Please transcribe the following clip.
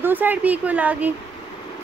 दो साइड भी इक्वल आ गई।